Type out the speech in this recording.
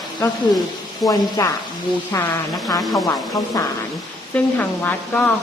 ก็คือควรจะบูชานะคะ ถวายข้าวสาร ซึ่งทางวัดก็